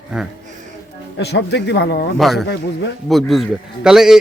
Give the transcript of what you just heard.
হ্যাঁ। সব দিক দিয়ে ভালো, আমার দর্শক ভাই বুঝবে। বুঝবে। তাহলে।